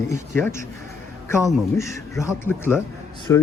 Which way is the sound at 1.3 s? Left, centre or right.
Centre.